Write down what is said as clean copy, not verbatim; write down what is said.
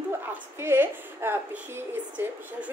আজকে পিসি এসছে, পিসি।